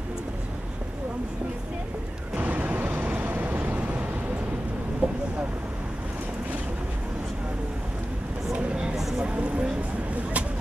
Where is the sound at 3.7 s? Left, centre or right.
Right.